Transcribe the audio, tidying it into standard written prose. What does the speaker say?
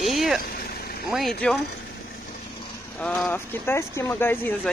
И мы идем в китайский магазин.